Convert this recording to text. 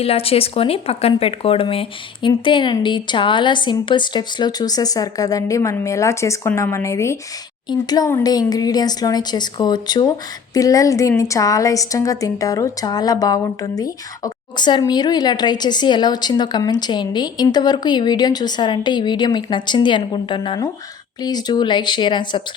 ఇలా చేసుకొని పక్కన పెట్టుకోవడమే. ఇంతేనండి, చాలా సింపుల్ స్టెప్స్లో చూసేసారు కదండి మనం ఎలా చేసుకున్నాం అనేది. ఇంట్లో ఉండే ఇంగ్రీడియంట్స్లోనే చేసుకోవచ్చు. పిల్లలు దీన్ని చాలా ఇష్టంగా తింటారు, చాలా బాగుంటుంది. ఒకసారి మీరు ఇలా ట్రై చేసి ఎలా వచ్చిందో కమెంట్ చేయండి. ఇంతవరకు ఈ వీడియోని చూసారంటే ఈ వీడియో మీకు నచ్చింది అనుకుంటున్నాను. Please do like, share and subscribe.